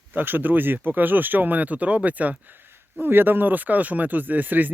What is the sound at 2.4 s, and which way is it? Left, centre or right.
Speech, right.